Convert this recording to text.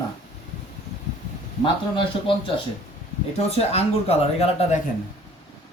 মাত্র 950-এ। এটা হচ্ছে আঙ্গুর কালার, এই কালারটা দেখেন।